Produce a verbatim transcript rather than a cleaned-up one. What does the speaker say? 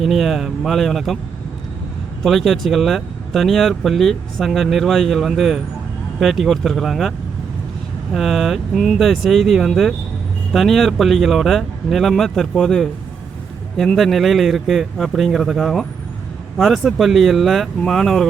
இனிய மாலை வணக்கம். தொலைக்காட்சிகளில் தனியார் பள்ளி சங்க நிர்வாகிகள் வந்து பேட்டி கொடுத்துருக்குறாங்க. இந்த செய்தி வந்து தனியார் பள்ளிகளோட நிலைமை தற்போது எந்த நிலையில் இருக்குது அப்படிங்கிறதுக்காகவும், அரசு பள்ளிகளில் மாணவர்கள்.